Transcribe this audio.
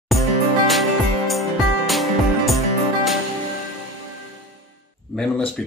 Μένουμε σπίτι.